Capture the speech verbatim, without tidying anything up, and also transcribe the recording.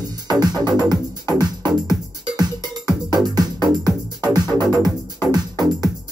(no speech)